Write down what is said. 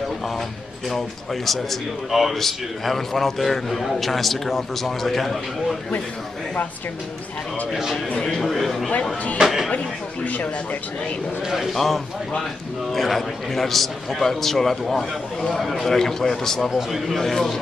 You know, like I said, it's just having fun out there and trying to stick around for as long as I can. With roster moves having to be made, what do you hope you showed out there tonight? And I mean, I just hope I showed I belong, that I can play at this level and